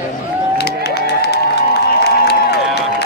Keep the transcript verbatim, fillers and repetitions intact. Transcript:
Yeah.